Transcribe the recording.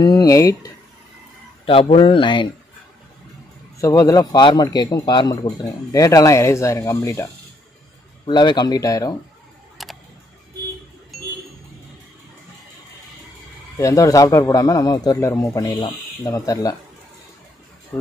1899. So இதில் format கேட்கும், format கொடுத்துருங்க. டேட்டாலாம் எரேஸ் ஆயிரும் கம்ப்ளீட்டாக, ஃபுல்லாகவே கம்ப்ளீட் ஆயிரும். எந்த ஒரு சாஃப்ட்வேர் போடாமல் நம்ம மெத்தடில் ரிமூவ் பண்ணிடலாம் இந்த மெத்தடில்.